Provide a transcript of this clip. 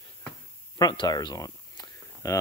Front tires on.